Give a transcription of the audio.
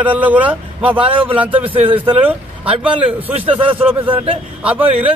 కూడా మా బాలయ్య లంచం ఇస్తలేడు. అభిమానులు సూచిత సరస్సు అంటే అభిమానులు.